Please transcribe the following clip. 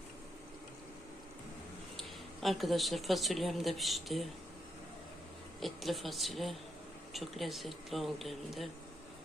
Arkadaşlar, fasulyem de pişti. Etli fasulye çok lezzetli oldu hem de.